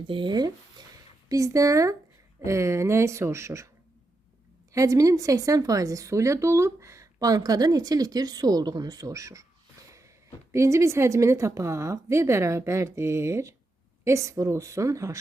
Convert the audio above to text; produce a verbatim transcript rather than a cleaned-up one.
Bizdən e, nəyi soruşur? Həcminin səksən faizi su ilə dolub, bankada neçə litr su olduğunu soruşur. Birinci biz həcmini tapaq. V bərabərdir S vurulsun H.